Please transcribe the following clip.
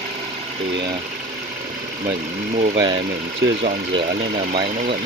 Thì mình mua về mình chưa dọn rửa nên là máy nó vẫn.